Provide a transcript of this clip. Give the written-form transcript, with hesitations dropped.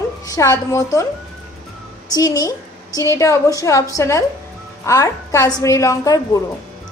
স্বাদ মতন চিনি, চিনিটা অবশ্যই অপশনাল, আর কাশ্মীরি লঙ্কার গুঁড়ো।